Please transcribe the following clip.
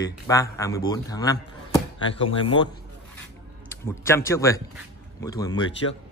14 tháng 5 2021, 100 chiếc về, mỗi thùng 10 chiếc.